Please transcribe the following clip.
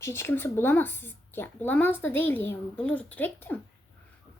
Hiç kimse bulamaz. Yani bulamaz da değil yani. Bulur direkt de.